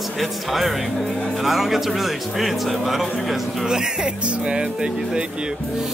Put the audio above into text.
It's tiring, and I don't get to really experience it, but I hope you guys enjoy it. Thanks, man. Thank you, thank you.